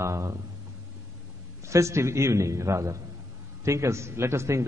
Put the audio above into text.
Festive evening rather. Let us think.